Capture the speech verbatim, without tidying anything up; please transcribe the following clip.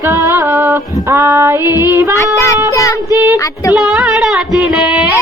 आई बाबांची लाडाची.